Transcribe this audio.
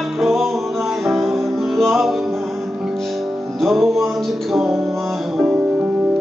Grown, I am a loving man, no one to call my own.